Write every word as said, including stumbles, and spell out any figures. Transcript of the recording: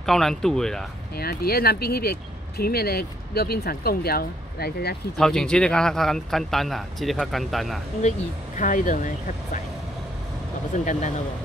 高难度的啦。嘿啊，伫咧南边彼边平面的溜冰场讲掉来遮遮去。头前这个较较简简单啦，这个较简单啦。因为伊较彼落呢较窄，嘛不算简单好无？